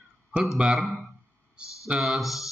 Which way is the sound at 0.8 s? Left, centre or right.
Centre.